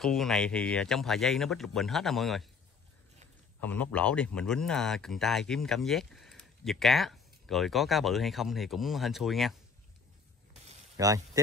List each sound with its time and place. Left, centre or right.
0.0 s speech: centre
3.6 s speech: centre
10.6 s a sound: centre